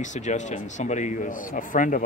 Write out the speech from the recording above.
Suggestions. Somebody who is a friend of